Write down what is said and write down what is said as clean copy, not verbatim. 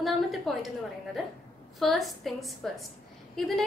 മൂന്നാമത്തെ പോയിന്റ് എന്ന് പറയുന്നത് first things first. ഇതിനെ